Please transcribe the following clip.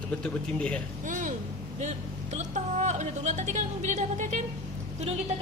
Betul bertindih ya. Dia terletak macam tu. Tadi kan bila dah pakai kan, tudung kita.